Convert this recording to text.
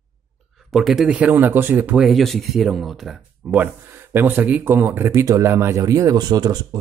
¿Por qué te dijeron una cosa y después ellos hicieron otra? Bueno, vemos aquí como, repito, la mayoría de vosotros,